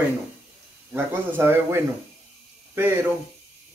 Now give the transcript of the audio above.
Bueno, la cosa sabe bueno, pero.